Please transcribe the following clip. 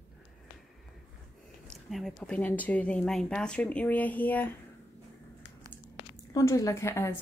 Now we're popping into the main bathroom area here. Laundry liquor is